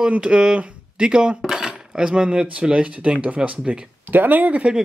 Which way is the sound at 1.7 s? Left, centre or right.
Centre.